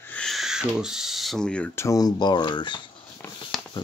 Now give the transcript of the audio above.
Show us some of your tone bars.